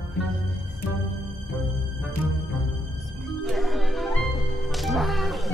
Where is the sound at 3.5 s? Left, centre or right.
Centre.